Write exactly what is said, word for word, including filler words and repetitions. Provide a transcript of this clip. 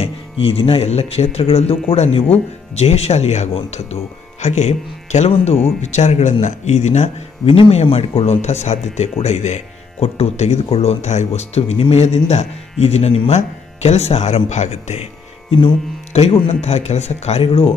ಈ ದಿನ ಎಲ್ಲ ಕ್ಷೇತ್ರಗಳಲ್ಲೂ ಕೂಡ ನೀವು ಜಯಶಾಲಿಯಾಗುವಂಥದ್ದು. ಹಾಗೆ ಕೆಲವೊಂದು ವಿಚಾರಗಳನ್ನು ಈ ದಿನ ವಿನಿಮಯ ಮಾಡಿಕೊಳ್ಳುವಂಥ ಸಾಧ್ಯತೆ ಕೂಡ ಇದೆ. ಕೊಟ್ಟು ತೆಗೆದುಕೊಳ್ಳುವಂತಹ ವಸ್ತು ವಿನಿಮಯದಿಂದ ಈ ದಿನ ನಿಮ್ಮ ಕೆಲಸ ಆರಂಭ ಆಗುತ್ತೆ. ಇನ್ನು ಕೈಗೊಂಡಂತಹ ಕೆಲಸ ಕಾರ್ಯಗಳು.